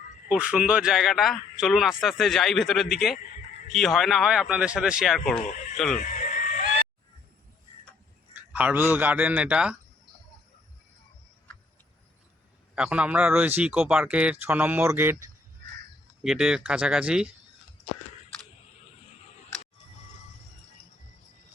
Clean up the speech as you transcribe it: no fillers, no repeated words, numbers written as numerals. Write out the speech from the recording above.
খুব সুন্দর জায়গাটা। চলুন আস্তে আস্তে যাই ভেতরের দিকে, কি হয় না হয় আপনাদের সাথে শেয়ার করব। চলুন। হার্বাল গার্ডেন এটা। এখন আমরা রয়েছি ইকো পার্কের 6 নম্বর গেটের কাছাকাছি।